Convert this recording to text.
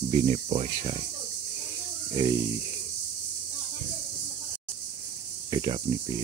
বিনে পয়সায় এটা আপনি পেয়ে।